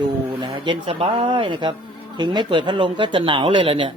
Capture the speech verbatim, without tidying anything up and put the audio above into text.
ดูนะฮะเย็นสบายนะครับ ถึงไม่เปิดพัดลมก็จะหนาวเลยล่ะเนี่ย